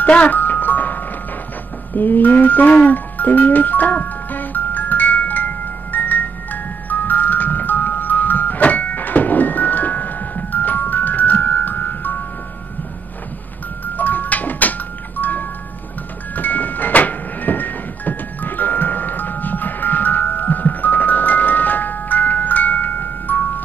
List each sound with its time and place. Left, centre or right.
0.0 s music: left
13.9 s music: left